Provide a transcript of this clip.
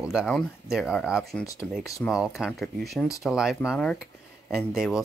Down, there are options to make small contributions to LiveMonarch, and they will